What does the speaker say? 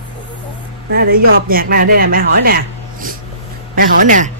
Ra để vô hộp nhạc nè, đây nè, mẹ hỏi nè. Mẹ hỏi nè.